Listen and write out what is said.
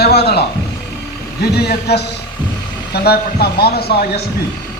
Sevadal GGHS Channarayapatna Manasa SB.